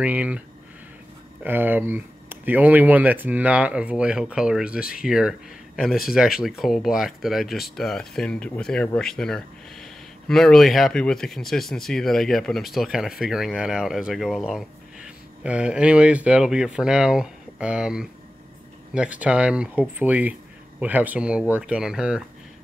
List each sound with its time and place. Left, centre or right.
0.0 s speech: centre
1.4 s speech: centre